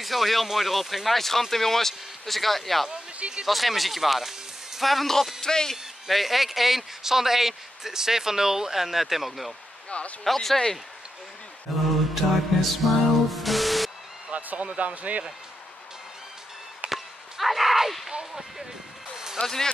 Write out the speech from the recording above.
Zo heel mooi erop ging, maar hij schamt hem, jongens. Dus ik, ja, het was geen muziekje waardig. We hebben hem erop. 2. Nee, ik 1, Sander 1, Stefan 0 en Tim ook 0. Ja, dat is Help C. Hello, darkness, my old friend. Laat Sander, dames en heren. Ah, nee! Dames en heren.